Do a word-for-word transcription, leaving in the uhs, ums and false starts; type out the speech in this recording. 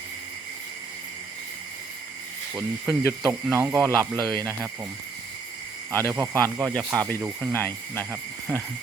ฝนเพิ่งหยุดตกน้องก็หลับเลยนะครับผม อ่าเดี๋ยวพ่อควานก็จะพาไปดูข้างในนะครับ